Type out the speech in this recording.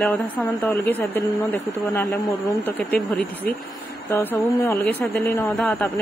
ଅଧା ସାମାନ ତ ଅଲଗେଇ ସାରିଦେଲିନ, ଦେଖୁଥିବ, ନାହେଲେ ମୋର୍ ରୁମ୍ ତ କେତେ ଭରିଥିସି। ତ ସବୁ ମୁଇଁ ଅଲଗେଇ ସାରିଦେଲିନ ଅଧା। ତାପରେ।